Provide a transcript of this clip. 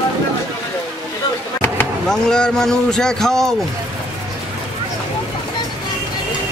বাংলার মানুষ এক হও।